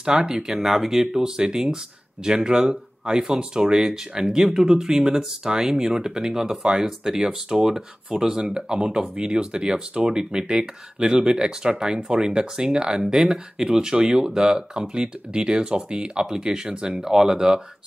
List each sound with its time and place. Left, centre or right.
0.0 s speech: centre